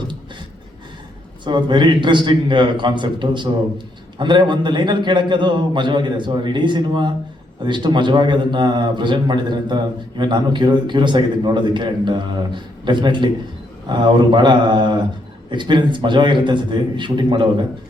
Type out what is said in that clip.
So ಅದು very interesting concept. So ಅಂದರೆ ಒಂದು ಲೈನಲ್ಲಿ ಕೇಳೋಕ್ಕೆ ಅದು ಮಜವಾಗಿದೆ. ಸೊ ಇಡೀ ಸಿನಿಮಾ ಅದೆಷ್ಟು ಮಜವಾಗಿ ಅದನ್ನು ಪ್ರೆಸೆಂಟ್ ಮಾಡಿದ್ದಾರೆ ಅಂತ ಇವನ್ ನಾನು ಕ್ಯೂರಿಯಸ್ ಆಗಿದ್ದೀನಿ ನೋಡೋದಕ್ಕೆ. ಆ್ಯಂಡ್ ಡೆಫಿನೆಟ್ಲಿ ಅವರು ಭಾಳ ಎಕ್ಸ್ಪೀರಿಯನ್ಸ್ ಮಜವಾಗಿರುತ್ತೆ ಅನ್ಸುತ್ತೆ ಶೂಟಿಂಗ್ ಮಾಡುವಾಗ.